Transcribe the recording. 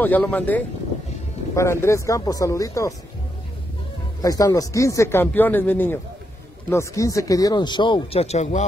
Ya lo mandé. Para Andrés Campos, saluditos. Ahí están los 15 campeones, mi niño. Los 15 que dieron show, Chachagua.